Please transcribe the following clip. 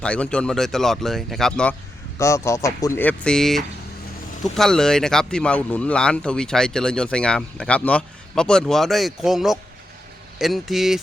ไถคนจนมาโดยตลอดเลยนะครับเนาะก็ขอขอบคุณ FC ทุกท่านเลยนะครับที่มาอุดหนุนร้านทวีชัยเจริญยนต์ไซงามนะครับเนาะมาเปิดหัวด้วยโครงนก NT